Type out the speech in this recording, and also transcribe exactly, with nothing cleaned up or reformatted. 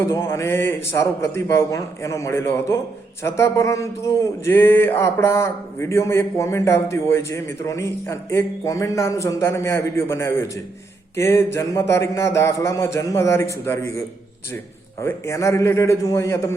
હતો અને સારો પ્રતિભાવ પણ એનો મળેલો હતો. છતાં પરંતુ જે આપણા વિડીયોમાં એક કોમેન્ટ આવતી હોય છે મિત્રોની, અને એક કોમેન્ટના અનુસંધાને મેં આ વિડીયો બનાવ્યો છે કે જન્મ તારીખના દાખલામાં જન્મ તારીખ સુધારવી છે. હવે એના રિલેટેડ જ હું અહીંયા તમને.